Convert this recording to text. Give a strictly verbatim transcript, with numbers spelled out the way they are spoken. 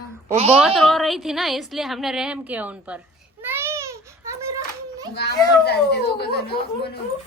वो बहुत रो रही थी ना, इसलिए हमने रहम किया उन पर. नहीं, हमें रहम नहीं. आंबट झाले ते दोघं जण म्हणून.